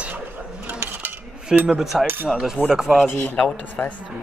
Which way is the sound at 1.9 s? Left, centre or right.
Centre.